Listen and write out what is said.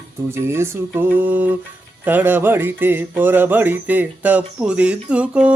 చేసుకో, తడబడితే పొరబడితే తప్పు దిద్దుకో.